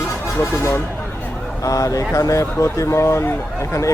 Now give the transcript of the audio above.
প্রতিমন। আর এখানে প্রতিমন এখানে।